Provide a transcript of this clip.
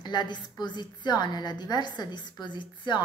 La disposizione, la diversa disposizione.